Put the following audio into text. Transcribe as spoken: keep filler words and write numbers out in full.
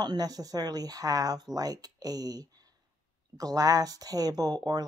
Don't necessarily have like a glass table or